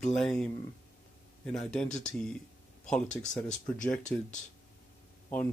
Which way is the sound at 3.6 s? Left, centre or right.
Centre.